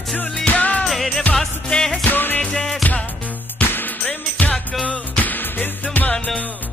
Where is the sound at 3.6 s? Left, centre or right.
Left.